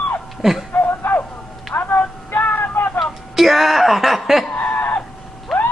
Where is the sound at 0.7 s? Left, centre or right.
Left.